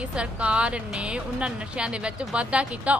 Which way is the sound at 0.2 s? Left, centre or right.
Right.